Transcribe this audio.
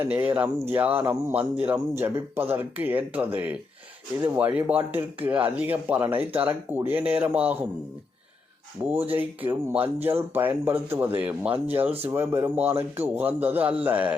நேரம் தியானம், மந்திரம் ஜபிப்பதற்கு ஏற்றது. இது வழிபாட்டிற்கு அதிக பலனை தரக்கூடிய நேரமாகும். பூஜைக்கு மஞ்சள் பயன்படுத்துவது. மஞ்சள் சிவபெருமானுக்கு உகந்தது அல்ல.